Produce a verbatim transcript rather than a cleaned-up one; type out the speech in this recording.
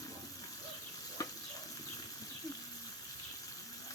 (no speech)